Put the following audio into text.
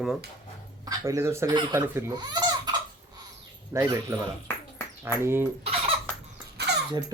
मग पहिले तर सगळे दुकाने फिरलो, नाही भेटलं मला. आणि झेप्टो.